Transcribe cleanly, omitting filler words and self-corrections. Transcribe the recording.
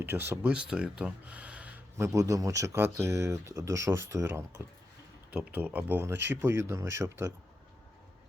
Особистої, то ми будемо чекати до 6 ранку. Тобто або вночі поїдемо, щоб так.